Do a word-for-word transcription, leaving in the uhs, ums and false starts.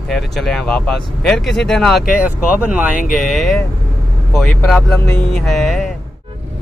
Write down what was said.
फिर चले हैं वापस, फिर किसी दिन आके इसको बनवाएंगे, कोई प्रॉब्लम नहीं है।